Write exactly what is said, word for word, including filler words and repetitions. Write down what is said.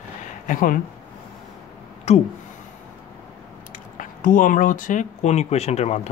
এখন two two আমরা হচ্ছে কোন ইকুয়েশনটার মাধ্যমে।